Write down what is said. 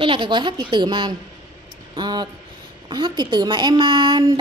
Đây là cái gói hắc kỷ tử mà em.